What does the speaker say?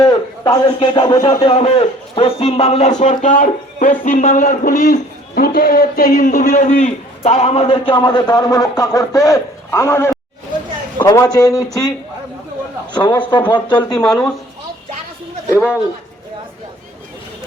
তাদেরকে এটা বোঝাতে হবে, পশ্চিম বাংলার সরকার, পশ্চিম বাংলার পুলিশ দুটোই হচ্ছে হিন্দু বিরোধী। তাই আমাদেরকে আমাদের ধর্ম রক্ষা করতে আমাদের ক্ষমা চেয়ে নিচ্ছি সমস্ত পথ চলতি মানুষ এবং।